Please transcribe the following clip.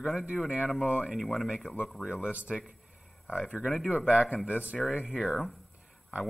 You're going to do an animal and you want to make it look realistic. If you're going to do it back in this area here, I